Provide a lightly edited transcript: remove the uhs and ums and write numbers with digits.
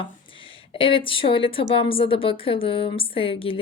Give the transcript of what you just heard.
Evet, şöyle tabağımıza da bakalım sevgili.